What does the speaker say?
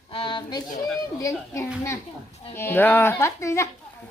Peb sib liab kiag na. Pob tw na.